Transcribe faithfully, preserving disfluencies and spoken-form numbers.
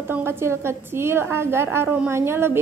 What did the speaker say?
Potong kecil-kecil agar aromanya lebih.